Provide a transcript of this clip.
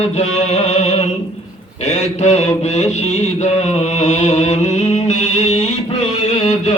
এত বেশি ধন নেই প্রয়োজন।